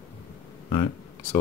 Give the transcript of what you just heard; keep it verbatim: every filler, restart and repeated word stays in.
All right. So.